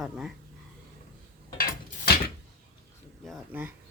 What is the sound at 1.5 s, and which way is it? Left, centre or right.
Mechanisms, left.